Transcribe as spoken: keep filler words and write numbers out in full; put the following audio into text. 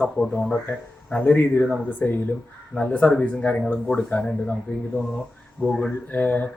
Support കൊണ്ടൊക്കെ നല്ല രീതിയിൽ നമുക്ക് സെയിലും നല്ല സർവീസും കാര്യങ്ങളും കൊടുക്കാനുണ്ട്. നമുക്ക് എനിക്ക് തോന്നുന്നു ഗൂഗിൾ.